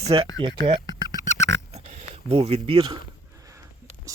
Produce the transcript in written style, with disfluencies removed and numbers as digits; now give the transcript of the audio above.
Це яке був відбір.